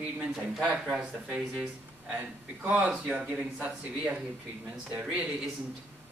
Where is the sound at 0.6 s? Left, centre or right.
Centre.